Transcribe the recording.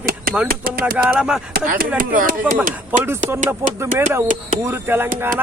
మండుతున్న గాలమా కత్తిలంటి రూపమా, పడుస్తున్న పొద్దు మీద ఊరు తెలంగాణ.